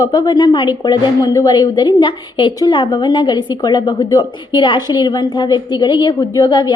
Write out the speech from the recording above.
ಕೋಪವನ್ನು ಮಾಡಿಕೊಳ್ಳದೆ ಮುಂದುವರಿಯುವುದರಿಂದ ಹೆಚ್ಚು ಲಾಭವನ್ನು ಗಳಿಸಿಕೊಳ್ಳಬಹುದು. ಈ ರಾಶಿಯಲ್ಲಿರುವಂತಹ ವ್ಯಕ್ತಿಗಳಿಗೆ ಉದ್ಯೋಗ.